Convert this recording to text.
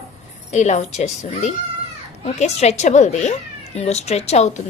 ఇలా వచ్చేస్తుంది. ఓకే, స్ట్రెచబుల్ది, ఇంకో స్ట్రెచ్ అవుతుంది.